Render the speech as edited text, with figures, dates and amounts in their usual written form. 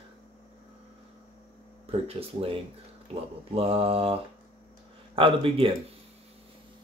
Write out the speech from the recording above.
Purchase link, blah, blah, blah. How to begin.